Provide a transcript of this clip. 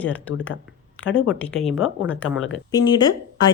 ചേർത്ത് കൊടുക്കാം. കടുക് പൊട്ടിക്കഴിയുമ്പോൾ ഉണക്കമുളക്. പിന്നീട്.